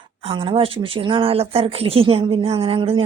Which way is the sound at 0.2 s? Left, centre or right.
Right.